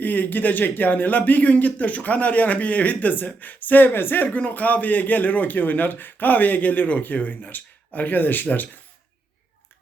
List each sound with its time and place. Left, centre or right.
0.0 s a man's voice: left